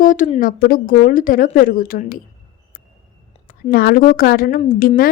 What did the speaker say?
పోతున్నప్పుడు గోల్డ్ ధర పెరుగుతుంది. నాలుగో కారణం డిమాండ్.